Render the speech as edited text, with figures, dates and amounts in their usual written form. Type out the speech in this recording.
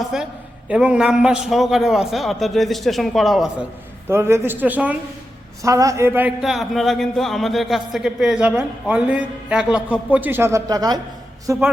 আছে এবং নাম্বার সহকারেও আছে, অর্থাৎ রেজিস্ট্রেশন করাও আছে। তো রেজিস্ট্রেশন ছাড়া এই বাইকটা আপনারা কিন্তু আমাদের কাছ থেকে পেয়ে যাবেন অনলি 1,25,000 টাকায়। সুপার।